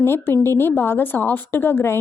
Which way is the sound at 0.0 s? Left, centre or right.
Left.